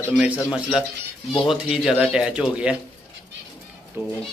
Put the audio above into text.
तो मेरे साथ माशाल्लाह बहुत ही ज़्यादा अटैच हो गया है। तो।